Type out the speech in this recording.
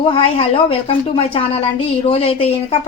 Hi hello, welcome to my channel అండి. ఈ రోజు అయితే కనుక.